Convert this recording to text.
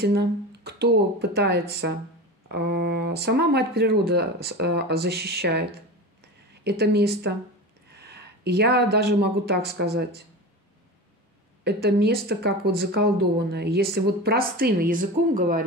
Кто пытается, сама мать природа защищает это место. Я даже могу так сказать, это место как вот заколдованное. Если вот простым языком говорить,